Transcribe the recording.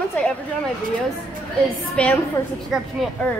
Once I ever do on my videos is spam for subscribe to me or